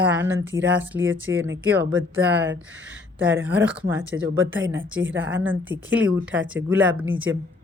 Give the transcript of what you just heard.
આનંદથી રાસ લે છે અને કેવા બધા તારે હરખમાં છે. જો બધાયના ચહેરા આનંદથી ખીલી ઉઠ્યા છે ગુલાબની જેમ.